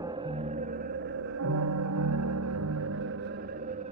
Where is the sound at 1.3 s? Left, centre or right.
Right.